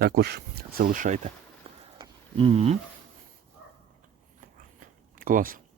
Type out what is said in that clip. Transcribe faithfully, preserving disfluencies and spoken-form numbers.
Також залишайте. М-м. Клас.